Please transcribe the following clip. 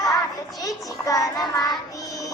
घाटची chicken माती.